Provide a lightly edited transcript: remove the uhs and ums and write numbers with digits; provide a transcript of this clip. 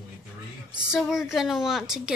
So we're gonna want to get